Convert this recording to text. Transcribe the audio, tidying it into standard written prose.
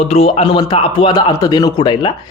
ಹೋದ್ರು ಅನ್ನುವಂಥ ಅಪವಾದ ಅಂಥದ್ದೇನೂ ಕೂಡ ಇಲ್ಲ.